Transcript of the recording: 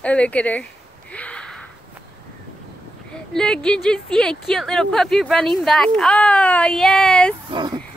Oh, look at her. Look, you just see a cute little puppy running back. Oh, yes.